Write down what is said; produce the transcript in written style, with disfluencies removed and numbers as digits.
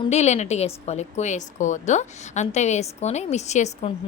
ఉండి లేనట్టుగా వేసుకోవాలి, ఎక్కువ వేసుకోవద్దు. అంతే వేసుకొని మిక్స్ చేసుకుంటున్నాను.